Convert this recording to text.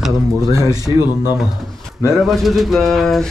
Bakalım burada her şey yolunda mı? Merhaba çocuklar.